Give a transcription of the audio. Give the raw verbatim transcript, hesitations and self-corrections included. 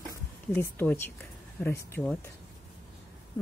Листочек растет.